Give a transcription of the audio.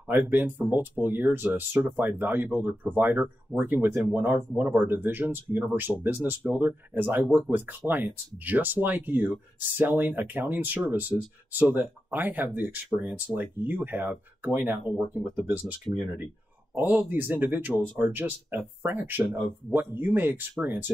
I've been for multiple years a certified ValueBuilder provider working within one of our divisions, Universal Business Builder, as I work with clients just like you selling accounting services so that I have the experience like you have going out and working with the business community. All of these individuals are just a fraction of what you may experience.